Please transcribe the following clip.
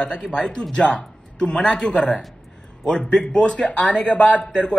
था कि भाई तू जा, तू मना क्यों कर रहा है? और बिग बॉस के आने के बाद तेरे को।